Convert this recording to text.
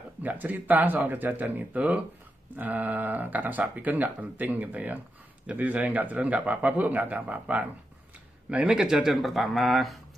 Nggak cerita soal kejadian itu, karena saya pikir nggak penting gitu ya. Jadi saya nggak cerita, nggak apa-apa Bu, nggak ada apa-apa. Nah, ini kejadian pertama.